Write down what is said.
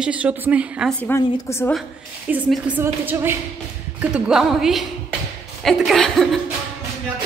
Защото сме аз, Иван и Митко Съва. И с Митко Съва тичаме като гламави. Е така.